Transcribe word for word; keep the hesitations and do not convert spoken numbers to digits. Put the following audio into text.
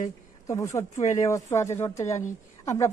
তবু শত্রু এলে অস্ত্র হাতে ধরতে জানি আমরা।